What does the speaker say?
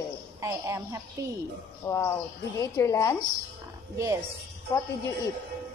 I am happy. Wow. Did you eat your lunch? Yes. What did you eat?